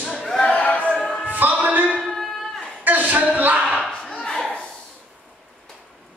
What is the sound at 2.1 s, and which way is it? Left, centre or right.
Music, centre.